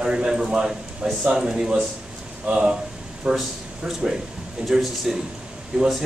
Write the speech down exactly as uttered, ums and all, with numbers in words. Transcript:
I remember my, my son when he was uh, first, first grade in Jersey City. He was